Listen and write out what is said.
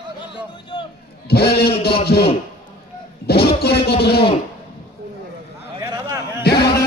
ধরে নেন 10 জন। বসত করে কতজন? 1500।